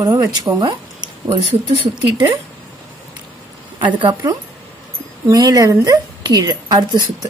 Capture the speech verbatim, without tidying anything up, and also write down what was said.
வச்சுக்கோங்க. ஒரு சுற்று சுற்றிட்டு அதுக்கப்புறம் மேலேருந்து கீழே அடுத்த சுற்று.